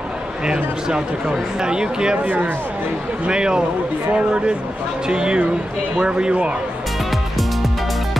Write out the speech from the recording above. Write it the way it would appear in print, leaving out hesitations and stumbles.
in South Dakota. Now you can have your mail forwarded to you wherever you are.